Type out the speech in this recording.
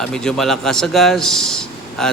Medyo malakas sa gas. At